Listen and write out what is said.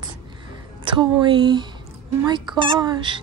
Toy. Oh my gosh.